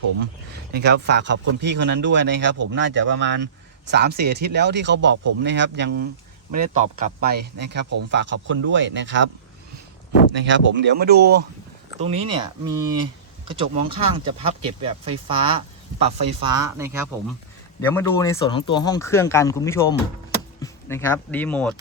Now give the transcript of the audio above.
ผมนะครับฝากขอบคุณพี่คนนั้นด้วยนะครับ ผมน่าจะประมาณ 3-4 อาทิตย์แล้วที่เขาบอกผมนะครับ ยังไม่ได้ตอบกลับไปนะครับ ผมฝากขอบคุณด้วยนะครับ นะครับ ผมเดี๋ยวมาดู ตรงนี้เนี่ยมีกระจกมองข้างจะพับเก็บแบบไฟฟ้า ปรับไฟฟ้านะครับ ผมเดี๋ยวมาดูในส่วนของตัวห้องเครื่องกันคุณผู้ชม นะครับรีโมท